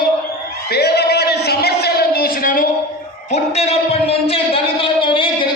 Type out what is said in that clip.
పేదవాడి సమస్యలను చూసినాను. పుట్టినప్పటి నుంచి దళితులతోని.